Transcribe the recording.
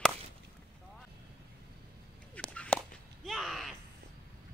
Yes.